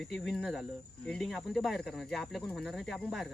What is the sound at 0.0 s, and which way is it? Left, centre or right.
Speech, centre.